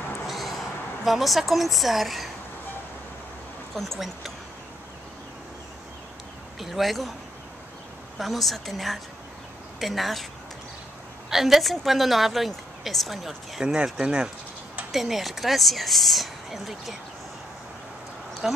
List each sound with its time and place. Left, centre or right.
0.3 s a sound: centre
1.0 s speech: centre
3.7 s speech: centre
6.6 s speech: centre
8.2 s speech: centre
11.2 s speech: centre
13.6 s speech: centre
14.9 s speech: centre
18.4 s speech: centre